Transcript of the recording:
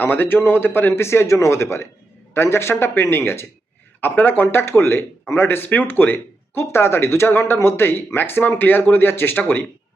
আমাদের জন্য হতে পারে, এনপিসিআইয়ের জন্য হতে পারে, ট্রানজ্যাকশানটা পেন্ডিং আছে। আপনারা কন্ট্যাক্ট করলে আমরা ডিসপিউট করে খুব তাড়াতাড়ি 2-4 ঘন্টার মধ্যেই ম্যাক্সিমাম ক্লিয়ার করে দেওয়ার চেষ্টা করি।